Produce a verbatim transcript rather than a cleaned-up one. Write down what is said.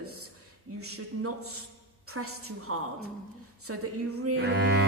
You should not press too hard, mm. so that you really.